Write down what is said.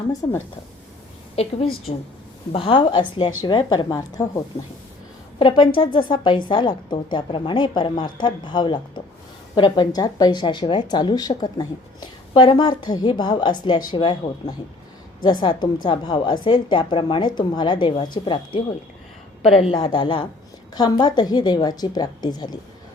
समर्थ. 21 जून. भाव असल्याशिवाय परमार्थ होत नाही. प्रपंचात जसा पैसा लागतो त्याप्रमाणे परमार्थात भाव लागतो. प्रपंचात पैशाशिवाय चालूच शकत नाही. परमार्थही भाव असल्याशिवाय होत नाही. जसा तुमचा भाव असेल त्याप्रमाणे तुम्हाला देवाची प्राप्ती होईल. प्रल्हादाला खांबातही देवाची प्राप्ती झाली.